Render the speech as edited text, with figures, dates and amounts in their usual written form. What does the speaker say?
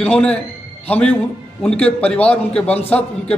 जिन्होंने हमें उनके परिवार, उनके वंशज, उनके।